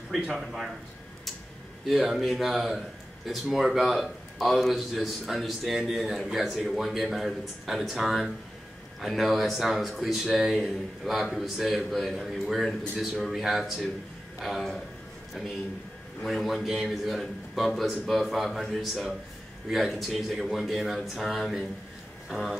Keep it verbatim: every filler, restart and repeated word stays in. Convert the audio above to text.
Pretty tough environments. Yeah, I mean, uh, it's more about all of us just understanding that we gotta take it one game at a, at a time. I know that sounds cliche and a lot of people say it, but I mean, we're in a position where we have to. Uh, I mean, winning one game is gonna bump us above five hundred, so we gotta continue to take it one game at a time. And um,